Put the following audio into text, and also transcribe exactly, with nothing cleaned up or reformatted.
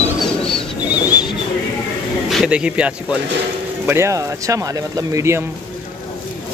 ये देखिए प्याज की क्वालिटी बढ़िया, अच्छा माल है, मतलब मीडियम।